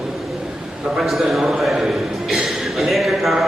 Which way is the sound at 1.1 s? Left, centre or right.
Centre.